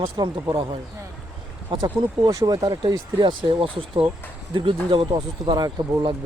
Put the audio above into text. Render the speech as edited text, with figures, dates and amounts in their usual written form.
নামাজ কালাম তো পড়া হয়। হ্যাঁ। আচ্ছা, কোনো প্রবাসী ভাই তার একটা স্ত্রী আছে অসুস্থ, দীর্ঘদিন যাবত অসুস্থ, তারা একটা বউ লাগবে।